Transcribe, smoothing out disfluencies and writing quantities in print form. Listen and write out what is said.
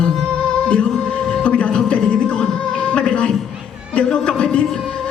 เดี๋ยวพระบิดาทำใจดีๆไว้ก่อน ไม่เป็นไร เดี๋ยวเรากลับแผ่นดิน